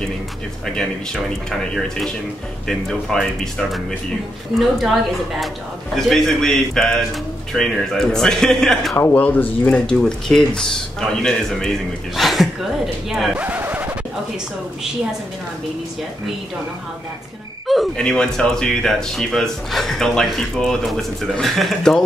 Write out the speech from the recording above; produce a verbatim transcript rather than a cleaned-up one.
If again, if you show any kind of irritation, then they'll probably be stubborn with you. No dog is a bad dog. It's basically bad trainers, I would Yeah. say. How well does Yuna do with kids? Oh, Yuna is amazing with kids. Good, yeah. Yeah. Okay, so she hasn't been around babies yet. We don't know how that's gonna. Anyone tells you that Shibas don't like people, don't listen to them. Don't.